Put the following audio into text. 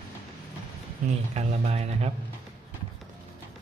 นี่การระบายนะครับ